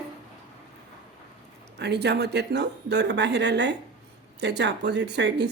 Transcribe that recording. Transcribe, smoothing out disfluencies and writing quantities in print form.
आणि ज्या मोत्यातनं दोरा बाहेर आला आहे त्याच्या अपोजिट साईडनी.